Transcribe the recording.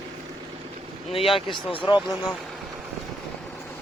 Неякісно зроблено.